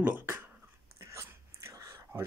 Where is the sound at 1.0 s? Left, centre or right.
Right.